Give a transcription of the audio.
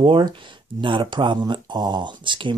War, not a problem at all. This came